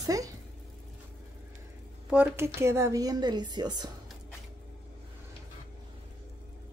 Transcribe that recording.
¿Sí? Porque queda bien delicioso.